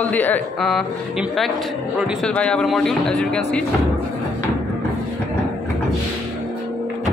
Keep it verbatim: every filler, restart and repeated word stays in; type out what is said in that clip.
The uh, impact produced by our module, as you can see.